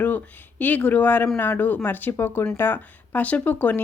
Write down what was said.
ఈ గురువారం నాడు మర్చిపోకుండా పసుపు కొని.